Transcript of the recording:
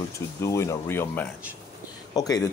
To do in a real match. Okay, the